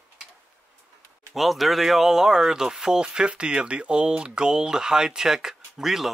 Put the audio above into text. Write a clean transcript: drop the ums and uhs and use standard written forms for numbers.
Well, there they all are, the full 50 of the old gold Hi-Tech Reload.